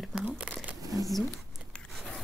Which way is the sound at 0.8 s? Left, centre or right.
Right.